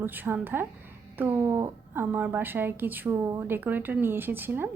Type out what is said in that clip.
সন্ধ্যা। তো আমার বাসায় কিছু ডেকোরেটর নিয়ে এসেছিলাম।